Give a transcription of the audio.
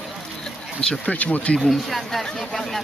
És a pötty motívum.